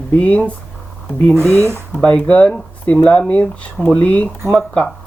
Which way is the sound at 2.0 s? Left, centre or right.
Centre.